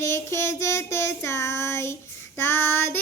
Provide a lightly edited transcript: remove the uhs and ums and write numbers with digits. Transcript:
রেখে যেতে চাই। তাদের।